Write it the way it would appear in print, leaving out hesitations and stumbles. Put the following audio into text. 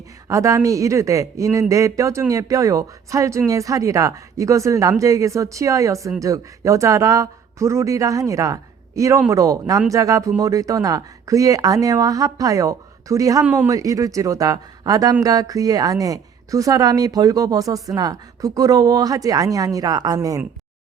아담이 이르되 이는 내 뼈 중에 뼈요 살 중에 살이라. 이것을 남자에게서 취하였은즉 여자라 부르리라 하니라. 이러므로 남자가 부모를 떠나 그의 아내와 합하여 둘이 한 몸을 이룰지로다. 아담과 그의 아내 두 사람이 벌거벗었으나 부끄러워하지 아니하니라. 아멘.